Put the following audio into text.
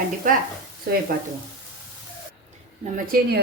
கண்டிப்பாக சுவை பார்த்துருவோம். நம்ம சீனி.